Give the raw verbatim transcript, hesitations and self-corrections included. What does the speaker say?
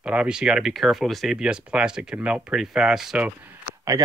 But obviously you gotta be careful. This A B S plastic can melt pretty fast. So I got